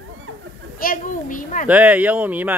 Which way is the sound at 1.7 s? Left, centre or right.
Centre.